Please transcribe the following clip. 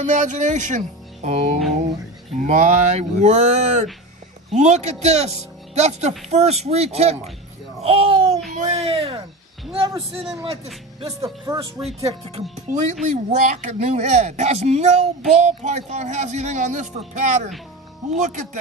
Imagination. Oh my word. Look at this. That's the first retic. Oh my God. Oh man. Never seen anything like this. This is the first retic to completely rock a new head. Has no ball python has anything on this for pattern. Look at that.